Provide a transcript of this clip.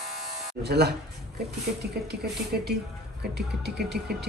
ल कति कति कति कति कति कति कति कति कति।